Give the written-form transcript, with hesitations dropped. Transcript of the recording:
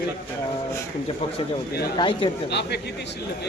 तुमच्या पक्षाच्या वतीने काय चर्चा झाली?